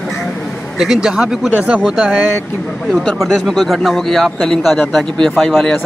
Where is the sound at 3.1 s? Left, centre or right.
Centre.